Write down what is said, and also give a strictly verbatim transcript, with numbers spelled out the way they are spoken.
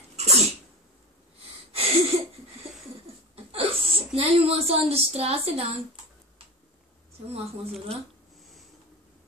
Nein, ich muss so an der Straße lang. So machen wir's, oder?